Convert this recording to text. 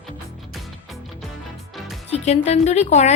Chicken tandoori করার।